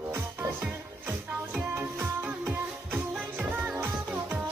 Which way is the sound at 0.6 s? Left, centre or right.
Right.